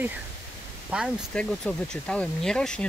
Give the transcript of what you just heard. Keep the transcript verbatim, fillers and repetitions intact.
Palm, z tego co wyczytałem, nie rośnie.